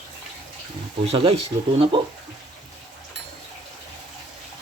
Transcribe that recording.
Ayan po siya guys, luto na po.